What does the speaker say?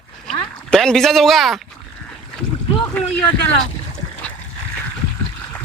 Pan ভিজা যাবো গা।